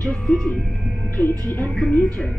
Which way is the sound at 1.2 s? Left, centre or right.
Left.